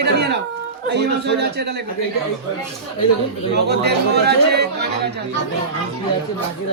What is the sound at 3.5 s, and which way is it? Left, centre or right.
Speech, right.